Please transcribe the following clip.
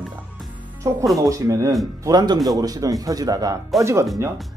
초크로 놓으시면은 불안정적으로 시동이 켜지다가 꺼지거든요.